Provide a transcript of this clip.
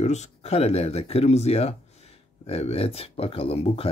Karelerde kırmızıya. Evet, bakalım bu kare.